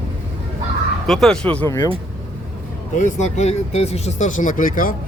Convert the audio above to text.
To też rozumiem. To jest jeszcze starsza naklejka.